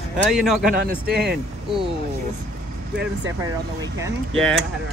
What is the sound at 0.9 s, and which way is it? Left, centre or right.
Speech, right.